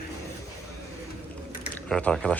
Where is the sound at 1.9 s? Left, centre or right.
Centre.